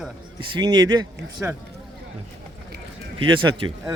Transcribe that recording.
İsmin neydi? Yüksel. Pide satıyor.